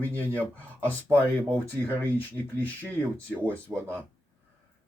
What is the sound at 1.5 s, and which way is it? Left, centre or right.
Speech, left.